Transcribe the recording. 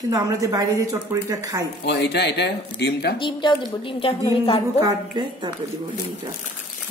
কিন্তু আমরা যে বাইরে যে চটপটিটা খাই। ও এটা এটা ডিমটাও দিব, ডিমটা এখন আমি কাটবো, কাটবে তারপরে দিব ডিমটা।